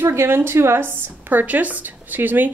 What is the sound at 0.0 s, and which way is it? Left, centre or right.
A woman's voice, right.